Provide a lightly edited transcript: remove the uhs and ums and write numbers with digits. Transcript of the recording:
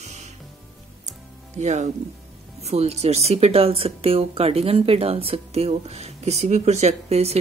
या full Jersey पे डाल सकते हो, कार्डिगन पे डाल सकते हो, किसी भी प्रोजेक्ट पे इसे।